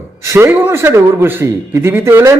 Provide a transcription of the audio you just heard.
সেই অনুসারে উর্বশী পৃথিবীতে এলেন।